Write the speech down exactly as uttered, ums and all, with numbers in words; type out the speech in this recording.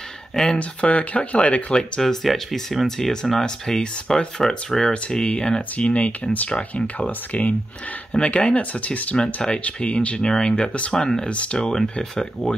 And for calculator collectors, the H P seventy is a nice piece, both for its rarity and its unique and striking colour scheme. And again, it's a testament to H P engineering that this one is still in perfect